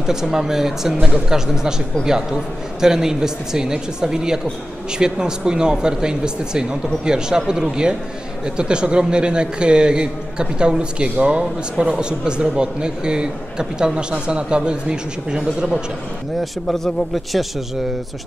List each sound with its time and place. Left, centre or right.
0.0 s a man's voice: centre
2.8 s a man's voice: centre
16.3 s a man's voice: centre